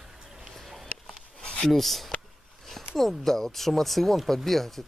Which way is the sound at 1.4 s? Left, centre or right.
Left.